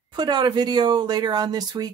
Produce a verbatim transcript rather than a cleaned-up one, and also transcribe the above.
put out a video later on this week.